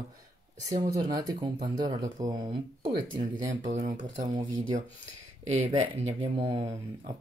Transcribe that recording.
Siamo tornati con Pandora dopo un pochettino di tempo che non portavamo video e beh, ne abbiamo.